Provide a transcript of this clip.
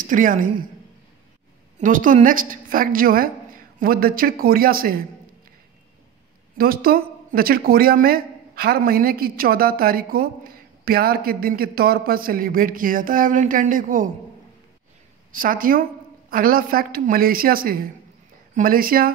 स्त्रियां नहीं। दोस्तों नेक्स्ट फैक्ट जो है वो दक्षिण कोरिया से है। दोस्तों दक्षिण कोरिया में हर महीने की 14 तारीख को प्यार के दिन के तौर पर सेलिब्रेट किया जाता है वैलेंटाइन डे को। साथियों अगला फैक्ट मलेशिया से है। मलेशिया।